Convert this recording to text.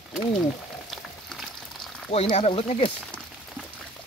Wah, ini ada ulatnya guys.